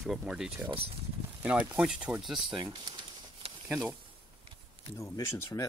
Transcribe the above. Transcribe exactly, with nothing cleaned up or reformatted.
If you want more details. You know, I point you towards this thing, Kindle. No emissions from it.